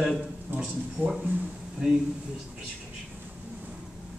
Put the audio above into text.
Most important thing is education.